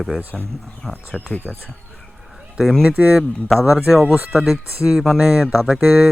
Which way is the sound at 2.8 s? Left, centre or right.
Right.